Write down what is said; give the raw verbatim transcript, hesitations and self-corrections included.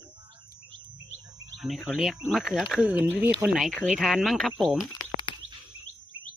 อันนี้เขาเรียกมะเขือคืนพี่ๆคนไหนเคยทานมั่งครับผม